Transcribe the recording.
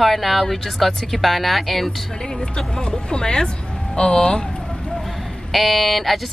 Car now, we just got to Cubana and I just